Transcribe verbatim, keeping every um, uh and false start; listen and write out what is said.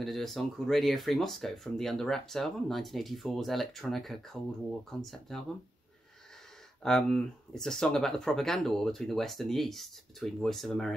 Going to do a song called Radio Free Moscow from the Under Wraps album, nineteen eighty-four's Electronica Cold War concept album. Um, it's a song about the propaganda war between the West and the East, between Voice of America.